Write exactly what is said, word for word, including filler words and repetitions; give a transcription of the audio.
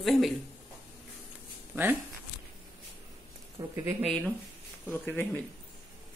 Vermelho. Tá vendo? Coloquei vermelho, coloquei vermelho.